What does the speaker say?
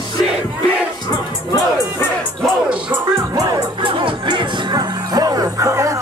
Shit, bitch. Whoa, whoa, whoa, bitch. Whoa.